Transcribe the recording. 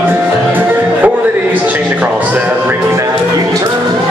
Four ladies chain across that ring now U-turn.